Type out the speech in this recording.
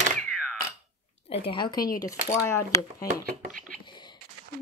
Okay, how can you just fly out of your pants?